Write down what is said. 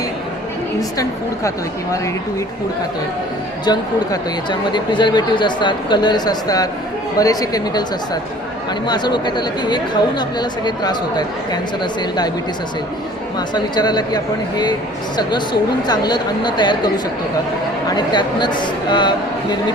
Instant food खातो आहे किंवा ready to eat food खातो आहे, जंक फूड खातो आहे, याच्यामध्ये प्रिझर्वेटिव्ज असतात, कलर्स असतात, बरेचसे केमिकल्स असतात. आणि मग असं डोक्यात आलं की हे खाऊन आपल्याला सगळे त्रास होत आहेत, कॅन्सर असेल, डायबिटीस असेल. मग असा विचार आला की आपण हे सगळं सोडून चांगलं अन्न तयार करू शकतो का आणि त्यातनंच निर्मिती.